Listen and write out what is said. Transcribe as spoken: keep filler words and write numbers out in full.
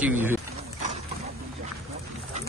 Rive.